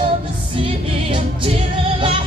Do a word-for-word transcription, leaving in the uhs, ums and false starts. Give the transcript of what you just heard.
The city until I.